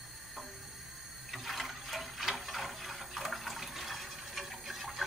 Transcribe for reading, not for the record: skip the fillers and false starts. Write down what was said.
(no speech)